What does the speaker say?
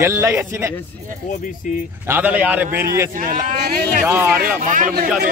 ಎಲ್ಲ ಎಸಿನೇ. OBC. ಅದೆಲ್ಲ ಯಾರೇ ಬೇರೆ ಎಸಿನೇ ಇಲ್ಲ, ಯಾರಿಲ್ಲ. ಮಕ್ಕಳು.